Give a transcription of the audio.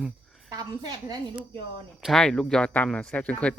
ตำแซ่บแท้นี่ลูกยอนี่ ใช่ ลูกยอตำนะแซ่บฉันเคย